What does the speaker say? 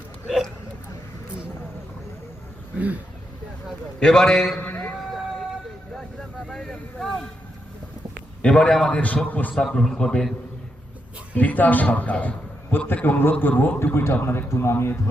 এবারে আমাদের শোক প্রস্তাব গ্রহণ করবেন রীতা সরকার। প্রত্যেককে অনুরোধ করবো টুপিটা আপনারা একটু নামিয়ে।